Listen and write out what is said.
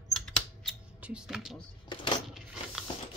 Two staples.